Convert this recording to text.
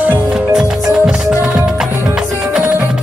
Touchdown brings me round.